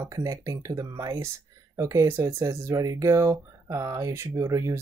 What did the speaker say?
Connecting to the mice. Okay, so it says it's ready to go. You should be able to use